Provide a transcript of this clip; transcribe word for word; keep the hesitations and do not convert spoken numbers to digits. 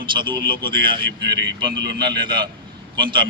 చదువుల్లో కొద్దిగా ఇబ్బందులు ఉన్నా లేదా కొంత.